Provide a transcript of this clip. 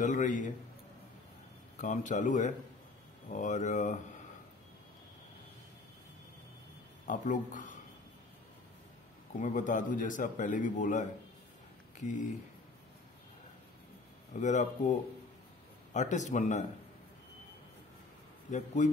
चल रही है, काम चालू है। और आप लोग को मैं बता दूं, जैसा पहले भी बोला है कि अगर आपको आर्टिस्ट बनना है या कोई।